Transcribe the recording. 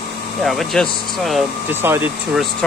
Yeah, we just decided to restart.